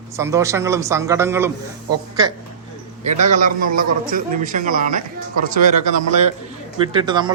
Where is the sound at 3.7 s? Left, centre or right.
Right.